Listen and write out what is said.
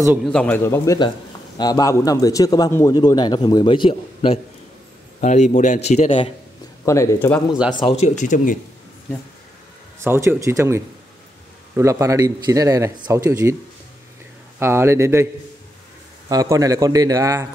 Dùng những dòng này rồi bác biết là 3-4 năm về trước các bác mua những đôi này nó phải mười mấy triệu. Đây, Panadim model 9SE. Con này để cho bác mức giá 6.900.000 nhé. 6.900.000. Đô la Panadim 9SE này, 6.900.000. Lên đến đây. Con này là con DNA.